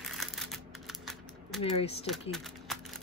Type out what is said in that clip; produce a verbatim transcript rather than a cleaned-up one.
Very sticky.